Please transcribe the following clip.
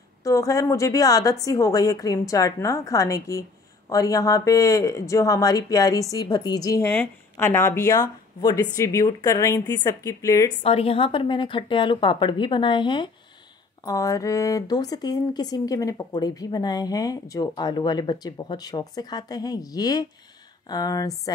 तो खैर मुझे भी आदत सी हो गई है क्रीम चाट ना खाने की। और यहाँ पे जो हमारी प्यारी सी भतीजी हैं अनाबिया, वो डिस्ट्रीब्यूट कर रही थी सबकी प्लेट्स। और यहाँ पर मैंने खट्टे आलू पापड़ भी बनाए हैं और 2 से 3 किस्म के मैंने पकौड़े भी बनाए हैं जो आलू वाले बच्चे बहुत शौक़ से खाते हैं। ये।